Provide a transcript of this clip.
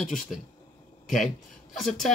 Interesting. Okay, that's a tad.